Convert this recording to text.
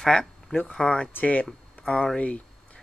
Pháp, nước hoa James Henri.